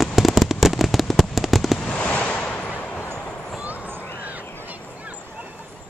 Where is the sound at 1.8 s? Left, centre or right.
Left.